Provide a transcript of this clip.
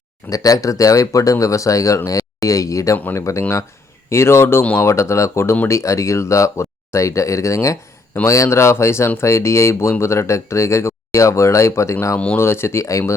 இந்த டிராக்டர் தேவைப்படும் விவசாயிகள் நேரடிய இடம் வந்து பார்த்திங்கன்னா ஈரோடு மாவட்டத்தில் கொடுமுடி அருகில் தான் ஒரு சைட்டை இருக்குதுங்க. இந்த மகேந்திரா 575 DI Bhoomiputra tractor கேட்கக்கூடிய விலை பார்த்திங்கன்னா 3,50.